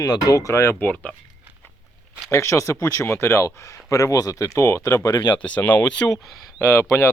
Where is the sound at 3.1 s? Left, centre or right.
Left.